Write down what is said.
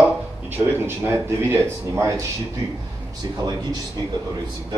И человек начинает доверять, снимает щиты психологические, которые всегда.